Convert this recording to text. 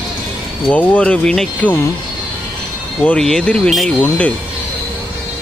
ஒவ்வொரு வினைக்கும் ஒரு எதிர்வினை உண்டு.